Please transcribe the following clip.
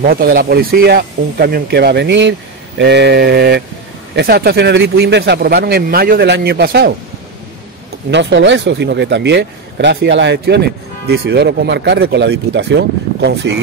Moto de la policía, un camión que va a venir. Esas actuaciones de Dipu Inver se aprobaron en mayo del año pasado. No solo eso, sino que también, gracias a las gestiones de Isidoro como alcalde con la Diputación, consiguió.